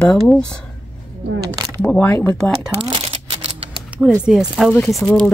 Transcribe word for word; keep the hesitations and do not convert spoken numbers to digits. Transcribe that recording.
Bubbles. Right. White with black top. What is this? Oh, look, it's a little